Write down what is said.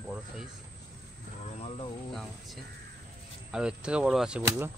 বড় সাইজ, বড় মালটা ও দাম আছে। আর এর থেকে বড় আছে বললো।